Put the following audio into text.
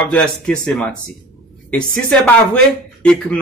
Ap di w èske se manti. E si se pa vre, ekri m.